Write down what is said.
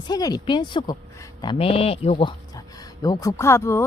색을 입힌 수국. 그다음에 요거, 요 국화분.